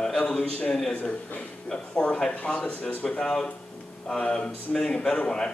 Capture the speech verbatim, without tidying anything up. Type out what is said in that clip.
Evolution is a, a poor hypothesis without um, submitting a better one. I